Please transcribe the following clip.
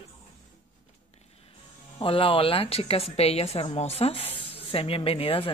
Hola, hola, chicas bellas, hermosas. Sean bienvenidas de